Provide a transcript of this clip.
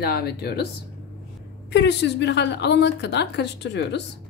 İlave ediyoruz. Pürüzsüz bir hal alana kadar karıştırıyoruz.